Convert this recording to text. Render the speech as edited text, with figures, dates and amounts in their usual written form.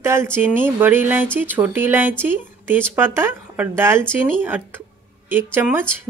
दालचीनी, बड़ी इलायची, छोटी इलायची, तेज़पत्ता और दालचीनी और 1 चम्मच।